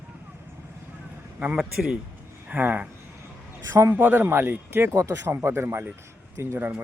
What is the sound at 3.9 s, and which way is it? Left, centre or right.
Speech, right.